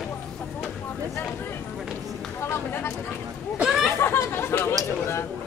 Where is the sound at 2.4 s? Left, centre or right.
Left.